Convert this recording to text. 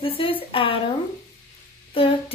This is Adam, the